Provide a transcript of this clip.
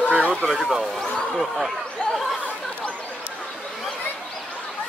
屁股都来去倒啊！